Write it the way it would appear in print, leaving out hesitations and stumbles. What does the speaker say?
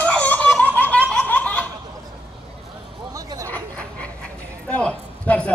يلا اختار.